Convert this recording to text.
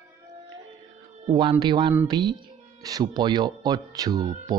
Wanti-wanti supaya aja.